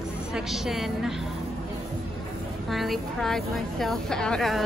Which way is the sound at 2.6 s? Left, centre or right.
Centre.